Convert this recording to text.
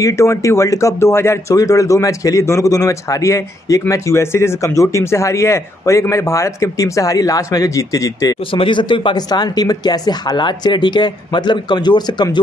T20 world cup 2024 total 2 match खेली है, दोनों को दोनों मैच हारी है। एक मैच यूएसए जैसे कमजोर टीम से हारी है और एक मैच भारत के टीम से हारी है, लास्ट मैच में जीतते जीतते। तो समझ ही सकते हो पाकिस्तान टीम में कैसे हालात चले, ठीक है। मतलब कमजोर से कमजोर।